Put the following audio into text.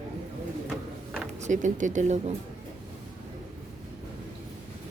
70 dalawa.